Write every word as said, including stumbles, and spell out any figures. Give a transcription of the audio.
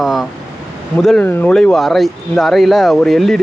முதல் நுழைவு அறை. இந்த அறையில் ஒரு எல்இடி.